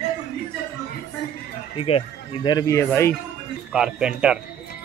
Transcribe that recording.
ठीक है, इधर भी है भाई कारपेंटर।